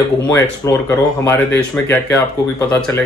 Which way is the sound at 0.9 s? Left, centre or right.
Centre.